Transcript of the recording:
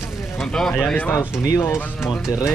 Allá en Estados Unidos, Monterrey.